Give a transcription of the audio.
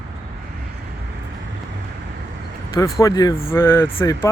При вході в цей парк.